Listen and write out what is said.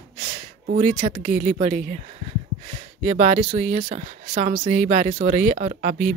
पूरी छत गीली पड़ी है। ये बारिश हुई है, शाम से ही बारिश हो रही है और अभी।